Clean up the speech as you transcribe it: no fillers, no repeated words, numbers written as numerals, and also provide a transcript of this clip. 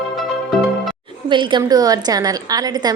Welcome to our channel. Already.